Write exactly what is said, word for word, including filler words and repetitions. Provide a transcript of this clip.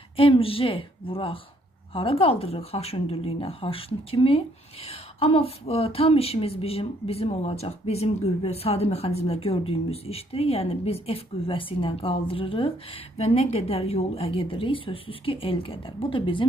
M J vuraq hara qaldırırıq? H hündürlüyünə H kimi. Amma tam işimiz bizim, bizim olacaq. Bizim qüvvə, sadə mexanizmlə gördüyümüz işdir. Yəni biz F qüvvəsi ilə qaldırırıq və nə qədər yol gedirik, sözsüz ki, L qədər. Bu da bizim